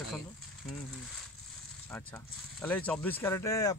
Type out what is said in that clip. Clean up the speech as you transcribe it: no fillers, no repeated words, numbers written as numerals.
ଦେଖନ୍ତୁ। ହୁଁ ହୁଁ ଆଚ୍ଛା, ତାହେଲେ ଏଇ 24 କ୍ୟାରେଟ।